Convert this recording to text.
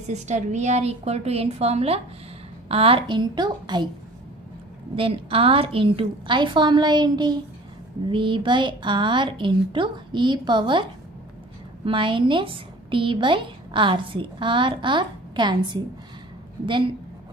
Resistor VR equal to ఏంటి formula? R into I. Then R into I formula ఏంటి? V by R into e power minus T by RC. R R cancel. Then